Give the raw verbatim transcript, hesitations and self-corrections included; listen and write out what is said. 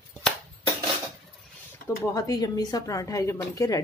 तो बहुत ही यम्मी सा पराठा है ये बन के रेडी।